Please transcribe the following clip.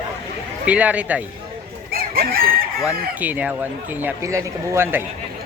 Pila ri tay? 1K. 1K niya, 1K niya. Pila ni kabuan tay?